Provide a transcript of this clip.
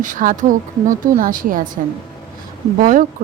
সাধক নতুন আসিয়াছেন। বয়ঃক্রমে।